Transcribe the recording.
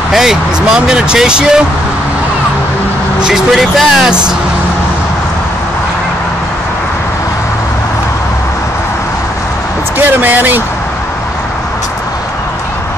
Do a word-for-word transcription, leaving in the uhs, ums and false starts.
Hey, is Mom gonna chase you? She's pretty fast. Let's get him, Annie.